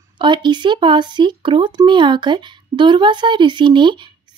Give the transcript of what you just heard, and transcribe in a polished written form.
और इसी बात से क्रोध में आकर दुर्वासा ऋषि ने।